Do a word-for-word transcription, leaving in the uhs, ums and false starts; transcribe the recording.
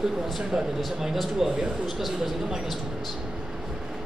कोई कांस्टेंट आ गया, जैसे माइनस टू आ गया, तो उसका सीधा सीधा minus two x.